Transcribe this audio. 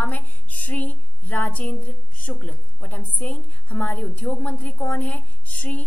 है? Shri Rajendra Shukla. What I am saying, हमारे उद्योग मंत्री कौन है? श्री